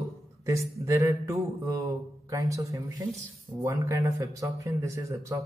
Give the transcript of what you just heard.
There are two kinds of emissions. One kind of absorption, this is absorption.